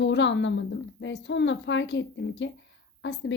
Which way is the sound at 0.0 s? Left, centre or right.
Left.